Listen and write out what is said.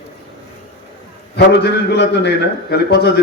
ভালো জিনিসগুলো তো নেই না, খালি পচা।